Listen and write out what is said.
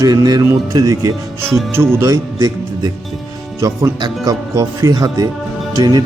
ট্রেনের মধ্যে দিকে সূর্য উদয় দেখতে দেখতে, যখন এক কাপ কফি হাতে ট্রেনের।